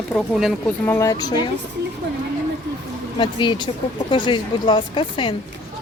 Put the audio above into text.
Прогулянку з малечою. Матвійчику, покажись, будь ласка, син.